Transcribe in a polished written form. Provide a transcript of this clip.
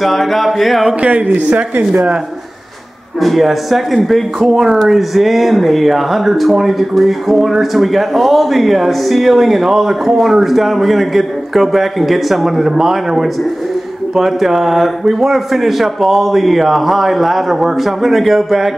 Side up, yeah, okay, the second big corner is in, the 120-degree corner. So we got all the ceiling and all the corners done. We're gonna go back and get some of the minor ones. But we want to finish up all the high ladder work. So I'm gonna go back.